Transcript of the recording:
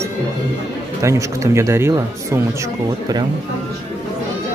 Танюшка, ты мне дарила сумочку, вот прям.